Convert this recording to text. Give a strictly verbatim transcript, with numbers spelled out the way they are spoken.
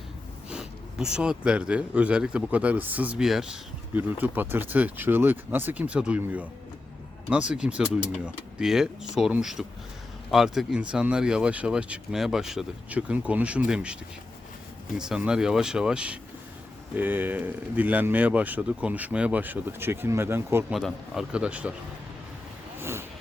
Bu saatlerde özellikle bu kadar ıssız bir yer, gürültü, patırtı, çığlık nasıl kimse duymuyor? Nasıl kimse duymuyor diye sormuştuk. Artık insanlar yavaş yavaş çıkmaya başladı. Çıkın konuşun demiştik. İnsanlar yavaş yavaş e, dillenmeye başladı, konuşmaya başladı. Çekinmeden, korkmadan arkadaşlar.